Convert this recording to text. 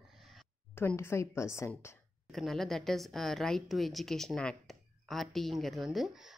25% இருக்கிறனால, that is Right to Education Act, ஆர்டிஇங்கிறது வந்து.